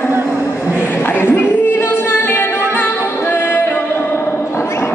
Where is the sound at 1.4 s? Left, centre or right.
Left.